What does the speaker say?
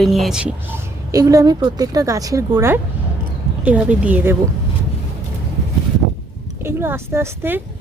নিয়েছি। এগুলো আমি প্রত্যেকটা গাছের গোড়ার এভাবে দিয়ে দেব। এগুলো আস্তে আস্তে।